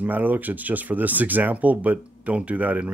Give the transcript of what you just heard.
Matter though, because it's just for this example, but don't do that in